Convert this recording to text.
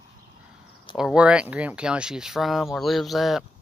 Or where at in Graham County she's from or lives at.